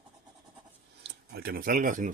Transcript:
Al que nos salga, si nos